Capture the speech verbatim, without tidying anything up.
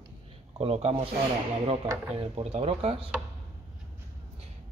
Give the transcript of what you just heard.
Colocamos ahora la broca en el portabrocas.